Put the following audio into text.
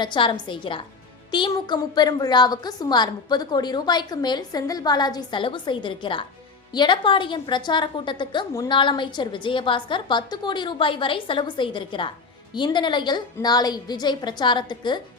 பிரச்சாரம் செய்கிறார். திமுக முப்பெரும் விழாவுக்கு சுமார் 30 கோடி ரூபாய்க்கு மேல் செந்தில் பாலாஜி செலவு செய்திருக்கிறார். எடப்பாடியின் பிரச்சார கூட்டத்துக்கு முன்னாள் அமைச்சர் விஜயபாஸ்கர் 10 கோடி ரூபாய் வரை செலவு செய்திருக்கிறார். இந்த நிலையில் நாளை விஜய் பிரச்சாரத்துக்கு